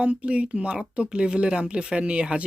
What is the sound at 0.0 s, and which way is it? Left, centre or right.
Speech, right.